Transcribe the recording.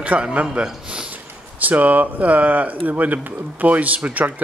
I can't remember. So when the boys were dragged